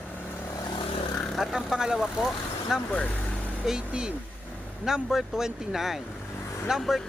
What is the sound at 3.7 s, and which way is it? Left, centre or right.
A man's voice, centre.